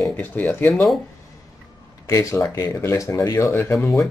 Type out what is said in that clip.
estoy haciendo, que es la que del escenario de Hemingway.